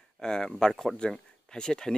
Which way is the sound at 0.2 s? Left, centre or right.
Centre.